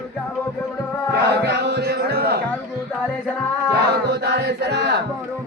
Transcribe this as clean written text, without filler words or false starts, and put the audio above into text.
ఓ దేవుడు. కావు తాళేశనా.